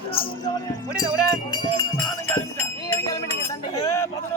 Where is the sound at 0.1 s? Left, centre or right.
Left.